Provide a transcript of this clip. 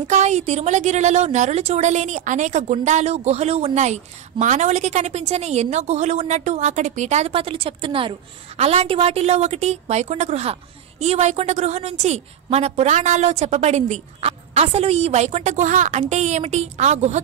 ఇంకా ఈ తిరుమలగిరులలో నరులు చూడలేని అనేక గుండాలు, గుహలు ఉన్నాయి. మానవులకి కనిపించని ఎన్నో గుహలు ఉన్నట్టు అక్కడి పీఠాధిపతులు చెప్తున్నారు. అలాంటి వాటిల్లో ఒకటి వైకుంఠ గృహ. ఈ వైకుంఠ గృహ నుంచి మన పురాణాల్లో చెప్పబడింది. అసలు ఈ వైకుంఠ గుహ అంటే ఏమిటి? ఆ గుహ